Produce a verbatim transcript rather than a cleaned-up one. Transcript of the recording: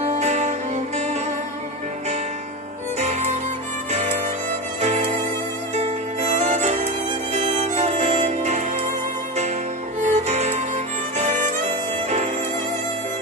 (no speech)